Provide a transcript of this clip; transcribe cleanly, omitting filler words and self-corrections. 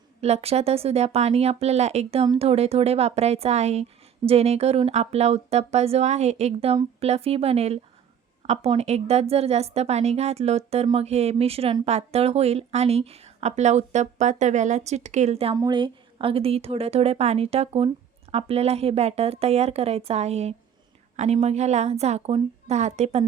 लक्षात असू द्या, पाणी आपल्याला एकदम थोडे थोडे वापरायचं आहे, जेणेकरून आपला उत्तप्पा जो आहे एकदम फ्लफी बनेल. आपण एकदाच जर जास्त पाणी घातलं तर मग हे मिश्रण पातळ होईल आणि आपला उत्तप्पा तव्याला चिटकेल. त्यामुळे अगदी थोडे थोडे पाणी टाकून आपल्याला हे बॅटर तयार करायचं आहे. आणि मग ह्याला झाकून 10 ते 15.